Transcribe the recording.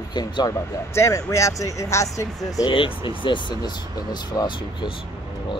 We can't even talk about that. Damn it, we have to. It has to exist. It exists in this philosophy because.